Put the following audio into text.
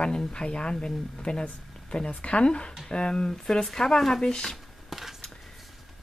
In ein paar Jahren, wenn er es kann. Für das Cover habe ich